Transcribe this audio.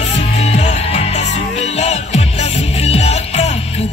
सुकला पट्टा सुकला पट्टा सुकला.